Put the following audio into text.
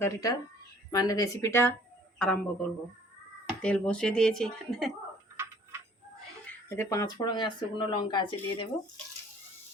তরকারিটা মানে রেসিপিটা আরম্ভ করব। তেল বসিয়ে দিয়েছি এখানে। এতে 5 ফোড়ন আর শুকনো লঙ্কা আছে, দিয়ে দেবো।